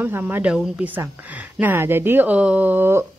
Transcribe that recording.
Sama daun pisang. Nah, jadi.